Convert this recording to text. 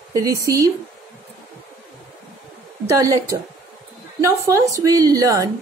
Receive the letter. Now first we'll learn